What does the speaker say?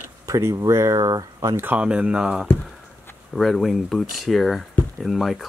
Pretty rare, uncommon Red Wing boots here in my